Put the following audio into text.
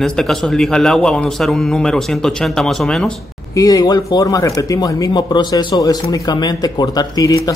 En este caso es lija al agua, vamos a usar un número 180 más o menos. Y de igual forma repetimos el mismo proceso, es únicamente cortar tiritas.